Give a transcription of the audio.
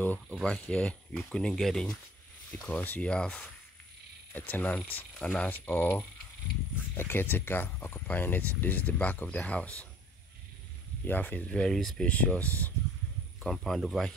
Over here we couldn't get in because we have a tenant and us or a caretaker occupying it. This is the back of the house. You have a very spacious compound over here.